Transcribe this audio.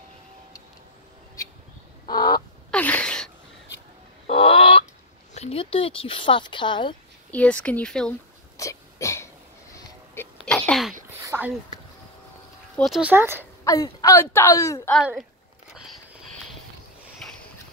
Can you do it, you fat cow? Yes, can you film? What was that?